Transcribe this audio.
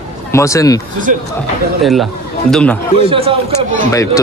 मोहसिन, ए ल, जाउँ न। भाइ।